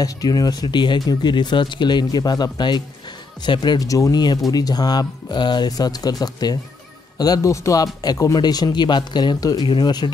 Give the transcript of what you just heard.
University है, क्योंकि research के लिए इनके पास अपना एक सेपरेट जोन ही है पूरी, जहां आप रिसर्च कर सकते हैं। अगर दोस्तों आप एकोमोडेशन की बात करें तो यूनिवर्सिटी।